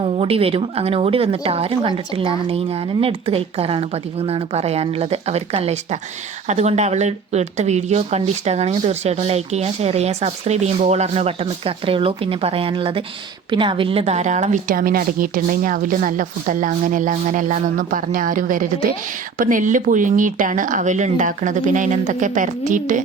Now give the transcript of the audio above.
ഓടി വരും. അങ്ങനെ ഓടി വന്നിട്ട് ആരും കണ്ടിട്ടില്ല എന്നുണ്ടെങ്കിൽ ഞാൻ തന്നെ എടുത്ത് കഴിക്കാറാണ് പതിവ് എന്നാണ് പറയാനുള്ളത്. അവർക്ക് നല്ല ഇഷ്ടമാണ്. അതുകൊണ്ട് അവൾ എടുത്ത വീഡിയോ കണ്ട് ഇഷ്ടമാണെങ്കിൽ തീർച്ചയായിട്ടും ലൈക്ക് ചെയ്യുക, ഷെയർ ചെയ്യുക, സബ്സ്ക്രൈബ് ചെയ്യുമ്പോൾ ഓളറിന് ബട്ടൺ നിൽക്കുക, അത്രയേ ഉള്ളൂ പിന്നെ പറയാനുള്ളത്. പിന്നെ അവിലിൽ ധാരാളം വിറ്റാമിൻ അടങ്ങിയിട്ടുണ്ട്. ഇനി അവിൽ നല്ല ഫുഡല്ല, അങ്ങനെയല്ല അങ്ങനെയല്ല എന്നൊന്നും പറഞ്ഞ് ആരും വരരുത്. അപ്പോൾ നെല്ല് പുഴുങ്ങിയിട്ടാണ് അവലുണ്ടാക്കുന്നത്. പിന്നെ അതിനെന്തൊക്കെ പരത്തിയിട്ട്.